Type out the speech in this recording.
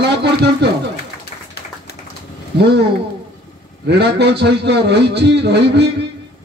ପର୍ଯ୍ୟନ୍ତ ମୁଁ ରେଢ଼ାଖୋଲ ସହିତ ରହିଛି, ରହିବି।